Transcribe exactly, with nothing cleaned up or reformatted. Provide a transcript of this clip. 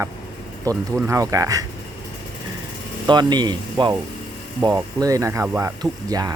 ต้นทุนเฮากะ ตอนนี้เว้า บอกเลยนะครับว่าทุกอย่าง